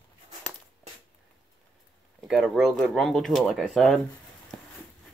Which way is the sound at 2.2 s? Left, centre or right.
Centre.